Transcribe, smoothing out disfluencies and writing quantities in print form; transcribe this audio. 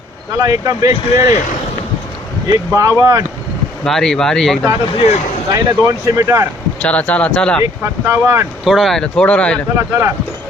चला, एकदम बेस्ट वेळ आहे, 1:52. भारी भारी. एकदम. फक्त आता राहिलं 200 मीटर. चला चला चला. 1:57. थोडं राहिलं, थोडं राहिलं. चला चला.